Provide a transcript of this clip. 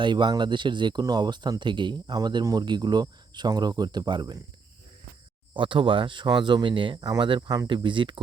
তাই বাংলাদেশের যে কোনো অবস্থান থেকেই আমাদের মুরগিগুলো সংগ্রহ করতে পারবেন, অথবা সজমিনে আমাদের ফার্মটি ভিজিট।